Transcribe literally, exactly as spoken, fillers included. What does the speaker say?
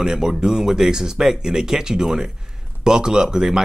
them or doing what they suspect and they catch you doing it, buckle up, 'cause they might.